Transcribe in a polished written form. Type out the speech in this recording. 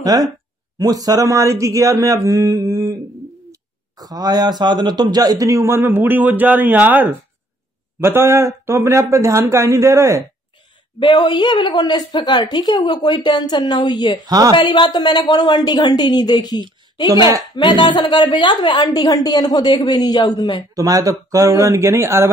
हैं? मुझे शर्म आ रही थी कि यार मैं अब खा यार साधना, तुम जा इतनी उम्र में बूढ़ी हो जा रही यार। बताओ यार, तुम अपने आप पे ध्यान काहे नहीं दे रहे? बे हुई है बिल्कुल निष्फिकर, ठीक है, वो कोई टेंशन ना हुई है। हाँ। तो पहली बात तो मैंने कोनो आंटी घंटी नहीं देखी, ठीक है? मैं दर्शन करबे जाऊँ तो मैं आंटी घंटी इनको देखबे नहीं जाऊँ तुम्हें। तुम्हारे तो करोड़न के नहीं अरब।